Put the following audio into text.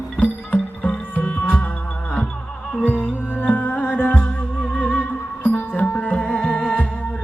พระสุธา เวลาใด จะแปลง